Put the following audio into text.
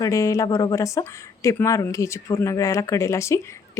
कडेला बरोबर असं टीप मारून घ्यायची, पूर्ण गळ्याला कडेला अशी.